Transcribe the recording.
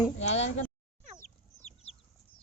యాదానికి.